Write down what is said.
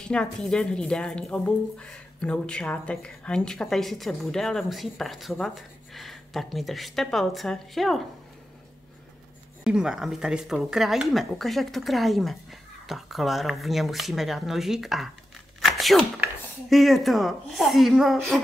Na týden hlídání obou vnoučátek. Hanička tady sice bude, ale musí pracovat. Tak mi držte palce, že jo? A my tady spolu krájíme. Ukaž, jak to krájíme. Takhle rovně musíme dát nožík a šup! Je to, Simo.